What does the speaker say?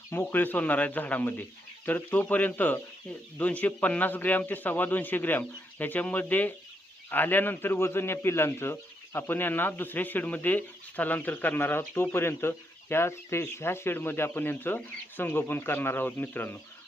मोकळे सोडणार आहेत झाडामध्ये. तर तोपर्यंत 250 ग्रॅम ते 225 ग्रॅम ह्याच्यामध्ये आल्यानंतर वजन या पिल्लांचं आपण यांना दुसऱ्या शेडमध्ये स्थलांतर करणार आहोत. तोपर्यंत ह्या शेडमध्ये आपण यांचं संगोपन करणार आहोत मित्रांनो.